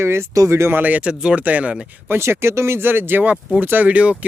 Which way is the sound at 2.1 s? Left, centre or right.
Right.